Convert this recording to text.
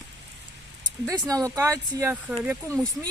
Десь на локаціях, в якомусь.